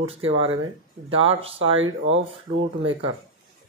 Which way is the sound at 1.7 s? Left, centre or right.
Right.